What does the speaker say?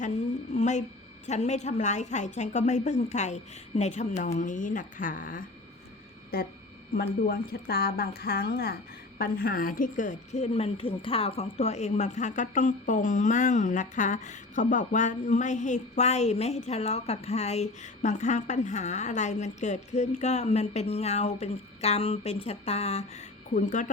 ฉันไม่ทำร้ายใคร ฉันก็ไม่พึ่งใครในทำนองนี้นะคะ แต่มันดวงชะตาบางครั้งอ่ะ ปัญหาที่เกิดขึ้นมันถึงข่าวของตัวเองบางครั้งก็ต้องปรงมั่งนะคะ เขาบอกว่าไม่ให้ไฟไม่ให้ทะเลาะกับใคร บางครั้งปัญหาอะไรมันเกิดขึ้นก็มันเป็นเงาเป็นกรรมเป็นชะตา คุณก็